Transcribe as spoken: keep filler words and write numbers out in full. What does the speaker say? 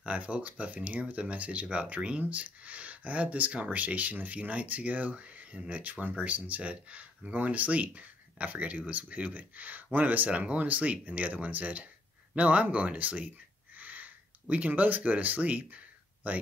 Hi folks, Puffin here with a message about dreams. I had this conversation a few nights ago in which one person said, "I'm going to sleep." I forget who was who, but one of us said, "I'm going to sleep," and the other one said, "No, I'm going to sleep." We can both go to sleep. Like,